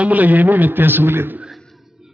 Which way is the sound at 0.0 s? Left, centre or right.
Right.